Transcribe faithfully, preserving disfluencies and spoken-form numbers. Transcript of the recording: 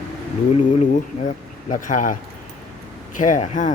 หรูหรูหรูนะครับ ราคาแค่